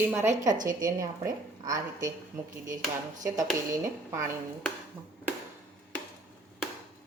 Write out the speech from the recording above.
એમાં રાખ્યા છે તેને આપણે આ રીતે મૂકી દેવાનું છે તપેલીને પાણીની.